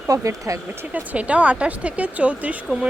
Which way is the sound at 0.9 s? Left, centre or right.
Right.